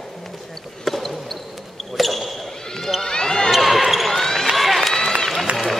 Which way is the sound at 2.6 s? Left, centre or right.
Centre.